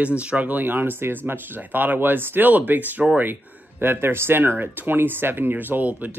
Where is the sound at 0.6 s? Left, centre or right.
Right.